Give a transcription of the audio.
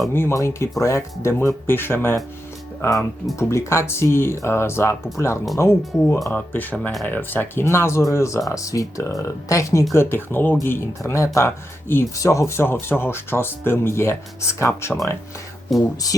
Мій маленькый проєкт, де мы пишеме публікації за популярну науку, пишеме всякі назоры за світ технікы, технологій, інтернета і всього, всього, всього, што з тым є скапчаноє. У сій